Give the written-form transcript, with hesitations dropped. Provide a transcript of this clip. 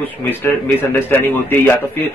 कुछ मिसअंडरस्टैंडिंग होती है या तो फिर।